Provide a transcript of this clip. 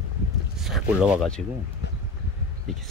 싹 올라와 가지고 이렇게.